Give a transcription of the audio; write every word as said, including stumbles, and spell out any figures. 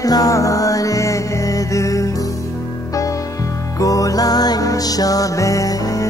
လာတဲ့သူကိုလိုက်ရှာမယ်။